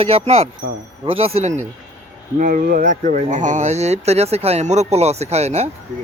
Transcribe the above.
কি আপনার? হ্যাঁ। রোজা ছিলেন নি? না, রোজা রাখতে পারি না। হ্যাঁ, এই যে ইফতারি আছে খায়, মোরগ পোলাও আছে খায় না?